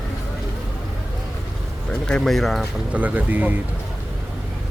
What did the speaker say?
Kaya mahirapan talaga dito.